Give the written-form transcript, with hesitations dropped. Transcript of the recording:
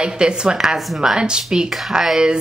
Like this one as much because